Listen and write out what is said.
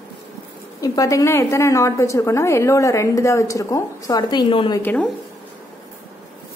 இப்போ பார்த்தீங்கன்னா எத்தனை நாட் வச்சுருக்கோம்னா எல்லோவில் 2 தான் வச்சுருக்கோம். ஸோ அடுத்து இன்னொன்று வைக்கணும்.